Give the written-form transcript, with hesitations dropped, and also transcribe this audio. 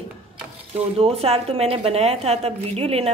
तो 2 साल तो मैंने बनाया था, तब वीडियो लेना।